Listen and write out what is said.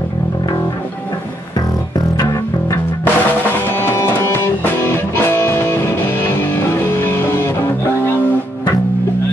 (no speech)